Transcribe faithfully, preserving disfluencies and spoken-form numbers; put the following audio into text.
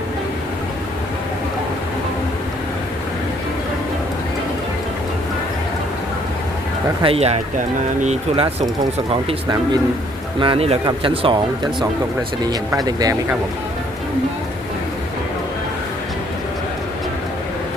ถ้าใครอยากจะมามีธุระส่งคงส่งของที่สนามบินมานี่แหละครับชั้น สอง ชั้น สอง ตรงไปรษณีย์เห็นป้ายแดงๆไหมครับผม